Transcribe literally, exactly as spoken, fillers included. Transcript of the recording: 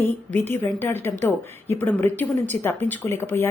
విధి వెంటాడటంతో ఇప్పుడు మృత్యువు నుంచి తప్పించుకోలేకపోయారు.